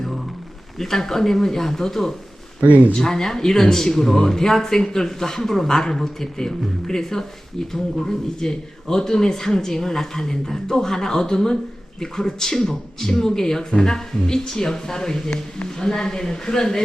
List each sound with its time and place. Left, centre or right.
0.8 s speech: centre
2.6 s speech: right
2.9 s speech: left